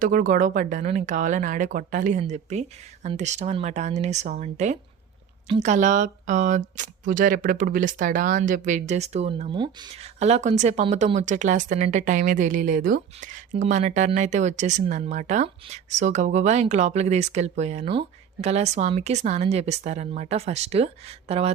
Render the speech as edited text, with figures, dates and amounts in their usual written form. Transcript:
కూడా గొడవ పడ్డాను, నేను కావాలని ఆడే కొట్టాలి అని చెప్పి. అంత ఇష్టం అనమాట ఆంజనేయ స్వామి అంటే. ఇంకా అలా పూజారి ఎప్పుడెప్పుడు పిలుస్తాడా అని చెప్పి వెయిట్ చేస్తూ ఉన్నాము. అలా కొంతసేపు అమ్మతో ముచ్చట్లేస్తానంటే టైమే తెలియలేదు. ఇంకా మన టర్న్ అయితే వచ్చేసింది అనమాట. సో గబగబా ఇంక లోపలికి తీసుకెళ్ళిపోయాను. ఇంకా అలా స్వామికి స్నానం చేపిస్తారనమాట ఫస్ట్. తర్వాత.